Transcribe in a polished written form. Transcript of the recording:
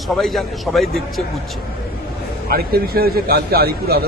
সবাই জানে, সবাই দেখছে, বুঝছে। আরেকটা বিষয় হচ্ছে, কালকে আলিপুর আদালত।